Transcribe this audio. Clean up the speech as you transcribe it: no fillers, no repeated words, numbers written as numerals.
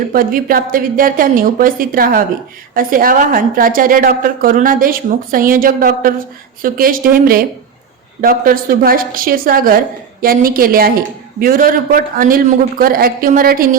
पदवीप्राप्त विद्यार्थ्यांनी उपस्थित राहावे, असे आवाहन प्राचार्य डॉक्टर करुणा देशमुख, संयोजक डॉक्टर सुकेश ढेमरे, डॉक्टर सुभाष क्षीरसागर यांनी केले आहे. Bureau report, Anil Mugutkar, active Marathi news.